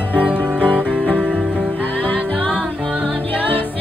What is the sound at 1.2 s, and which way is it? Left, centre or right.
Music, right.